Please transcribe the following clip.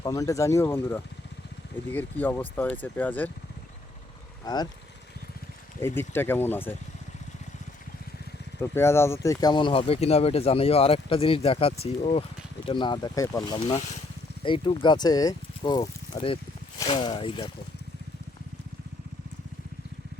কমেন্টে জানিও বন্ধুরা এদিকের কি অবস্থা হয়েছে পেঁয়াজের, আর এই দিকটা কেমন আছে। তো পেঁয়াজ আদতে কেমন হবে কি না হবে এটা জানাইও। আর একটা জিনিস দেখাচ্ছি, ও এটা না দেখাই পারলাম না। এইটুক গাছে ও আরে এই দেখো।